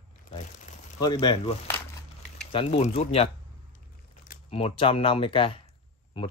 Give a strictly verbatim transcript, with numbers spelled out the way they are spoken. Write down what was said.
Đây, hơi bị bền luôn. Chắn bùn rút Nhật một trăm năm mươi k.